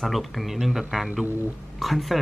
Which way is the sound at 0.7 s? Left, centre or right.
Centre.